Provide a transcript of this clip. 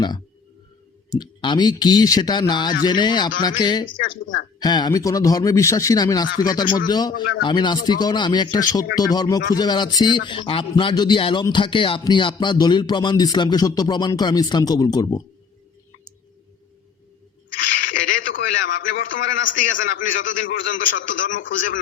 না। আমি কি সেটা না জেনে আপনাকে, হ্যাঁ, আমি কোনো ধর্মে বিশ্বাসী না, আমি নাস্তিকতার মধ্যেও আমি নাস্তিকও না, আমি একটা সত্য ধর্ম খুঁজে বেড়াচ্ছি। আপনার যদি এলম থাকে, আপনি আপনার দলিল প্রমাণ দিয়ে ইসলামকে সত্য প্রমাণ করে আমি ইসলাম কবুল করব। এটাই তো কইলাম, আপনি বর্তমানে নাস্তিক আছেন, আপনি যতদিন পর্যন্ত সত্য ধর্ম খুঁজে।